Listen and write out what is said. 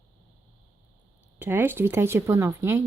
Cześć, witajcie ponownie.